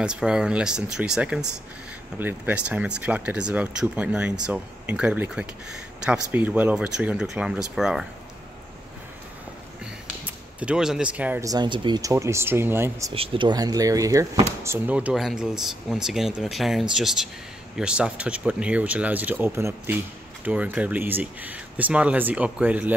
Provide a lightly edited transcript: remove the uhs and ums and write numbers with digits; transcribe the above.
Miles per hour in less than 3 seconds. I believe the best time it's clocked at is about 2.9, so incredibly quick. Top speed well over 300 kilometers per hour. The doors on this car are designed to be totally streamlined, especially the door handle area here. So no door handles once again at the McLarens, just your soft touch button here, which allows you to open up the door incredibly easy. This model has the upgraded